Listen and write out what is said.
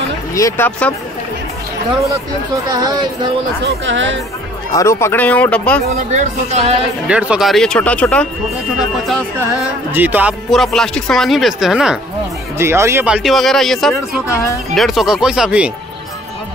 ये टब सब? इधर वाला 300 का है, इधर वाला 100 का है। और वो पकड़े हैं वो डब्बा? वो वाला 150 का है। 150 का। ये छोटा छोटा? छोटा छोटा 50 का है। जी, तो आप पूरा प्लास्टिक सामान ही बेचते हैं ना? हाँ। जी, और ये बाल्टी वगैरह ये सब? 150 का है। 150 का कोई सा भी?